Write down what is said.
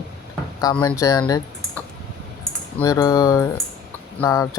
Comment చేయండి. మీరు నా.